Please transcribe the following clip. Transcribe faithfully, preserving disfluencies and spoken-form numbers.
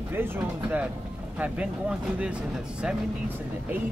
Individuals that have been going through this in the seventies and the eighties.